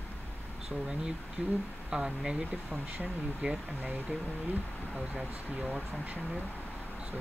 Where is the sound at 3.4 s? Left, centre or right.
Right.